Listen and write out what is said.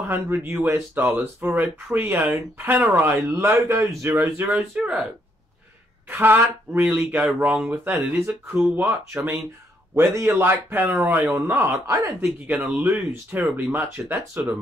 US dollars for a pre-owned Panerai Logo 000. Can't really go wrong with that. It is a cool watch. I mean, whether you like Panerai or not, I don't think you're going to lose terribly much at that sort of